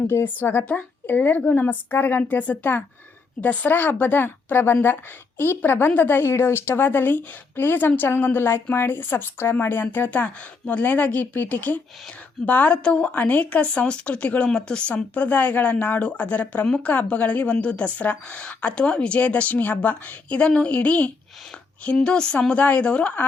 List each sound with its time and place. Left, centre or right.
0.1 s speech: left
0.6 s a woman's voice: centre